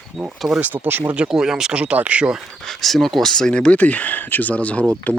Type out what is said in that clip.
Ну, товариство, по шмурдяку я вам скажу так, що сінокос цей не битий, чи зараз город, тому.